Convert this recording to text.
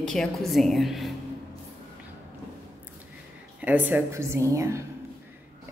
Aqui é a cozinha. Essa é a cozinha.